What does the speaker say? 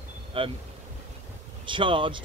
Charged.